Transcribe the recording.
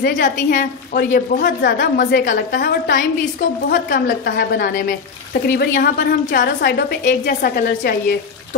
जाती हैं और ये बहुत ज़्यादा मज़े का लगता है और टाइम भी इसको बहुत कम लगता है बनाने में। तकरीबन यहाँ पर हम चारों साइडों पे एक जैसा कलर चाहिए। तो।